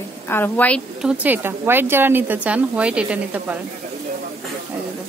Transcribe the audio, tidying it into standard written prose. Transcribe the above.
আর white হচ্ছে এটা, white যারা নিতে চান হোয়াইট এটা নিতে পারেন।